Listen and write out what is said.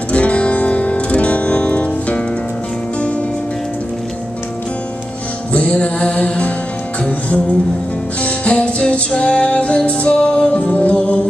When I come home after traveling for a long.